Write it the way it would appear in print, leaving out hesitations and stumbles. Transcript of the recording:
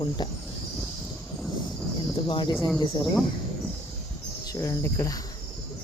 కుంట ఎంత బాగా డిజైన్ చేశారో చూడండి ఇక్కడ.